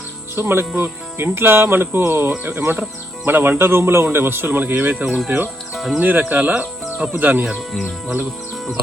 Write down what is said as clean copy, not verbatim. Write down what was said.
So మనకు ఇప్పుడు ఇంట్లో మనకు ఏమంటారు, మన వంట రూమ్ లో ఉండే వస్తువులు మనకి ఏవైతే ఉంటాయో అన్ని రకాల పప్పు ధాన్యాలు మనకు.